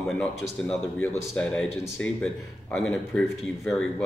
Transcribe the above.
We're not just another real estate agency, but I'm going to prove to you very well.